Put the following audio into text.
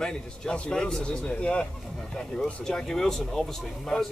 Mainly just Jackie Wilson, isn't it? Yeah. Jackie Wilson. Jackie Wilson, obviously, massive.